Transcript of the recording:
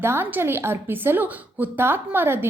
ಶ್ರದ್ಧಾಂಜಲಿ ಅರ್ಪಿಸಲು ಹುತಾತ್ಮರ.